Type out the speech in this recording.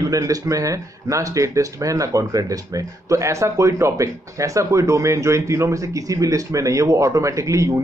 Union list में है, ना स्टेट लिस्ट में है, ना कॉन्करेंट लिस्ट में। तो ऐसा कोई टॉपिक, ऐसा कोई डोमेन जो इन तीनों में से किसी भी लिस्ट में नहीं है, वो ऑटोमेटिकली।